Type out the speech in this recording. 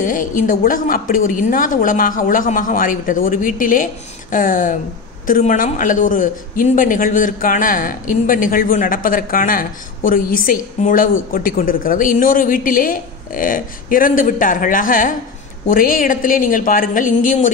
இந்த உலகம் அப்படி ஒரு இன்னாத உலகமாக மாறிவிட்டது. ஒரு வீட்டிலே திருமணம் அல்லது ஒரு இன்ப நிகழ்வு நடப்பதற்கான ஒரு இசை முழவு கொட்டி கொண்டிருக்கிறது. இன்னொரு வீட்டிலே இறந்து விட்டார்கள். ஆக ஒரே இடத்திலே நீங்கள் பாருங்கள், இங்கேயும் ஒரு